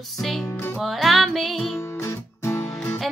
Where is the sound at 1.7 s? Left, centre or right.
Left.